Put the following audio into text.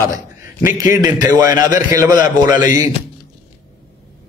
Ninkii dhintay waa in adeerkay labadaa boolaalayiin.